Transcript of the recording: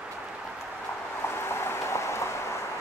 (no speech)